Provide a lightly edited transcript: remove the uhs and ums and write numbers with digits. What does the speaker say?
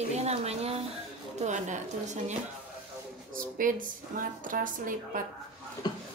Ini namanya tuh ada tulisannya Speed matras lipat.